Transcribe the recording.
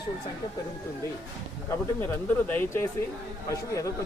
పశువుల సంఖ్య పెరుగుతుంది. కాబట్టి మీరందరూ దయచేసి పశువు ఎదకు.